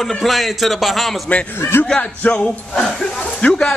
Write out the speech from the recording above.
The plane to the Bahamas, man. You got Joe. You got.